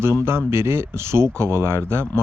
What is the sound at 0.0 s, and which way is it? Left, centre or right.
Speech, right.